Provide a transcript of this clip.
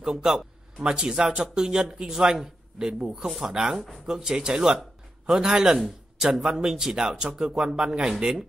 Công cộng mà chỉ giao cho tư nhân kinh doanh, đền bù không thỏa đáng, cưỡng chế trái luật. Hơn 2 lần, Trần Văn Minh chỉ đạo cho cơ quan ban ngành đến.